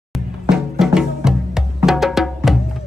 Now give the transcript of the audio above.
(no speech)